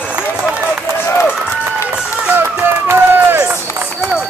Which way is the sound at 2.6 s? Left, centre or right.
Right.